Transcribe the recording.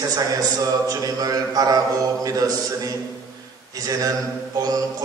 세상에서 주님을 바라고 믿었으니 이제는 본.